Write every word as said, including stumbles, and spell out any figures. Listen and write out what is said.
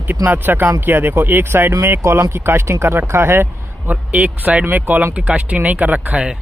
कितना अच्छा काम किया। देखो एक साइड में कॉलम की कास्टिंग कर रखा है और एक साइड में कॉलम की कास्टिंग नहीं कर रखा है।